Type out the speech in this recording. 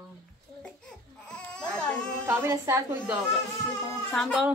تا بین سر کنی داغه. چند دارم.